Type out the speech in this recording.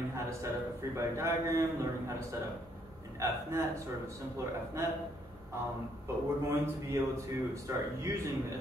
How to set up a free body diagram, learning how to set up an FNet, sort of a simpler FNet. But we're going to be able to start using this.